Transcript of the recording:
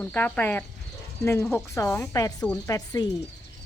098 162 8084